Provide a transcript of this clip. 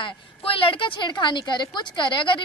है, कोई लड़का छेड़खानी करे, कुछ करे, अगर।